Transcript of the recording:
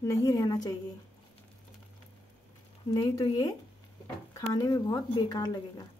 नहीं रहना चाहिए, नहीं तो ये खाने में बहुत बेकार लगेगा।